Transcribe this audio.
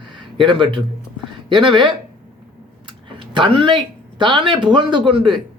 இடம்பெற்றிருக்கு. எனவே தன்னை தானே புகழ்ந்து கொண்டு.